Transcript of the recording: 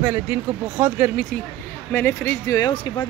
पहले दिन को बहुत गर्मी थी, मैंने फ्रिज धोया, उसके बाद।